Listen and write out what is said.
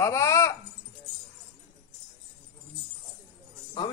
बाबा।